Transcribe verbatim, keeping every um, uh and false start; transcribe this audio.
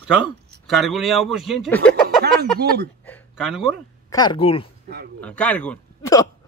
Kto? Kargul ja opuśnięty? Kangur. Kangur? Kargul. A, Kargul. No.